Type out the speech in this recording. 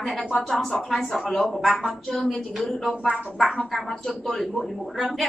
អ្នកដែលគាត់ចង់ស្រកខ្លាញ់ស្រកគីឡូពិបាកបត់ជើងមានជំងឺឫសដូងបាតពិបាកក្នុងការបត់ជើងទល់លាមកលាមករឹងអ្នក។